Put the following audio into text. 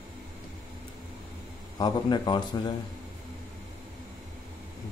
आप अपने अकाउंट्स में जाएं।